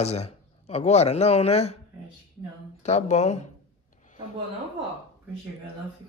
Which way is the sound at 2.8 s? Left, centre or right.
Left.